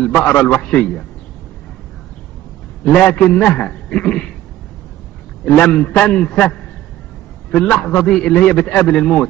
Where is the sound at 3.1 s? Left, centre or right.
Centre.